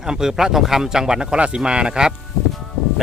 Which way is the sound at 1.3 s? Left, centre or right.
Right.